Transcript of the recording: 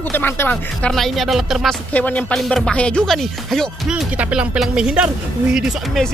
Teman-teman, karena ini adalah termasuk hewan yang paling berbahaya juga nih. Ayo, kita pelan-pelan menghindar. Wih, this amazing.